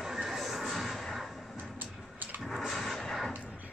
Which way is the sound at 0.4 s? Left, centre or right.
Centre.